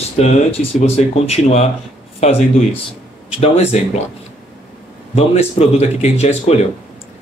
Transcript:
Constante se você continuar fazendo isso. Vou te dar um exemplo. Ó. Vamos nesse produto aqui que a gente já escolheu.